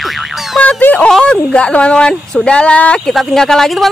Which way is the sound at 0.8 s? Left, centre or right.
Left.